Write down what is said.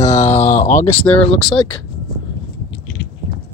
August there, it looks like.